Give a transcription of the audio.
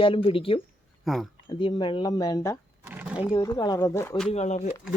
പിടിക്കും. അധികം വെള്ളം വേണ്ട. അതിന്റെ ഒരു കളറത്, ഒരു കളർ.